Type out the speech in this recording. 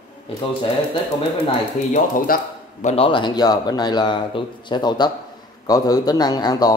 Thì tôi sẽ test con bếp bên này khi gió thổi tắt, bên đó là hẹn giờ, bên này là tôi sẽ thổi tắt, coi thử tính năng an toàn.